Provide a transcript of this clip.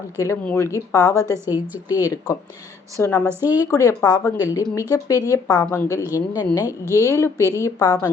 வாழ்க்கையில் மூழ்கி பாவத்தை செஞ்சுக்கிட்டே இருக்கோம். ஸோ நம்ம செய்யக்கூடிய பாவங்கள்லேயே மிகப்பெரிய பாவங்கள் என்னென்ன, 7 பெரிய பாவங்கள்.